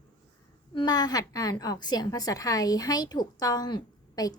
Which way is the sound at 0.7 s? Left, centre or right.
Centre.